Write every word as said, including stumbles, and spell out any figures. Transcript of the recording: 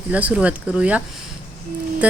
सुरुवात करूया. तर.